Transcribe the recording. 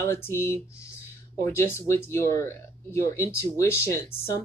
Or just with your intuition.